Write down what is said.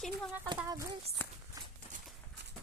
Mga kalabers.